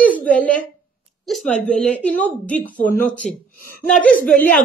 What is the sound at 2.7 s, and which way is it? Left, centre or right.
Speech, left.